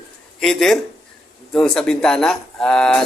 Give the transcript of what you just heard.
Header doon sa bintana.